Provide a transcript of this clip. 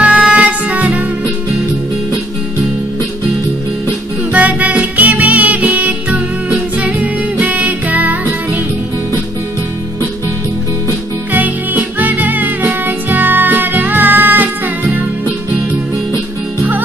सनम, बदल के मेरी तुम जिंदगानी कहीं बदल ना जाना सनम।